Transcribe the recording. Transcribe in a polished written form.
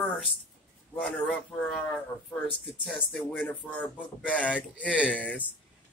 First runner-up for our first contestant winner for our book bag is